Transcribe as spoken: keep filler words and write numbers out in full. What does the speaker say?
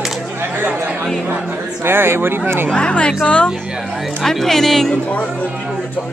Mary, what are you painting? Hi, Michael. I'm painting.